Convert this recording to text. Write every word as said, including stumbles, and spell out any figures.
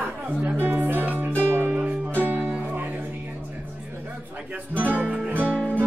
I guess not over there.